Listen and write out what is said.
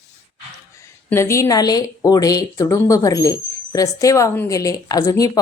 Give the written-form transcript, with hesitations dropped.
नदी, नाले, ओढे तुडुंब भरले, रस्ते वाहून गेले. अजूनही.